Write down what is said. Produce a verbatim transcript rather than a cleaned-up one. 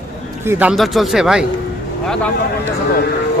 কি দাম দর চলছে ভাই? হ্যাঁ, দাম দর করতেছে তো।